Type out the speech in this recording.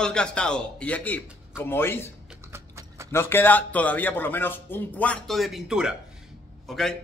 Hemos gastado y aquí, como veis, nos queda todavía por lo menos un cuarto de pintura, ¿ok?